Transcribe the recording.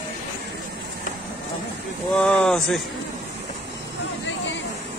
Wow, see.